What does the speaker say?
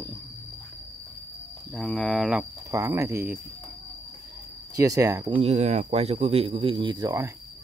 Đang lọc thoáng này thì chia sẻ cũng như quay cho quý vị nhìn rõ này.